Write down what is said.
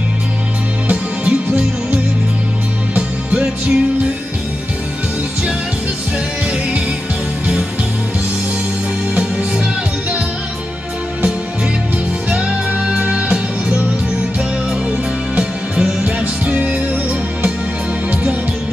You play to win, but you lose just the same. So long, it was so long ago, but I've still got the.